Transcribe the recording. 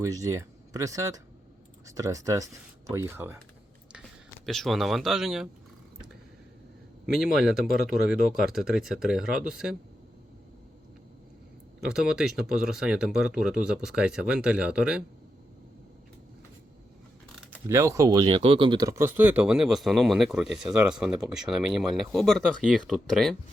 HD пресет, стрес-тест, поїхали. Пішло навантаження. Мінімальна температура відеокарти 33 градуси. Автоматично по зростанню температури тут запускаються вентилятори. Для охолодження. Коли комп'ютер простоїть, то вони в основному не крутяться. Зараз вони поки що на мінімальних обертах, їх тут три.